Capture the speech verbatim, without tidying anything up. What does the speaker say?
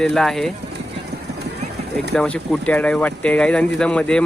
आहे. एकदम अशी कुट्या टाईप वाटते गाईज. आणि तिथं मध्ये.